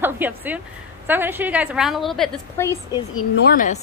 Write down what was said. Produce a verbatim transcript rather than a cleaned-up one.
That'll be up soon. So I'm gonna show you guys around a little bit. This place is enormous.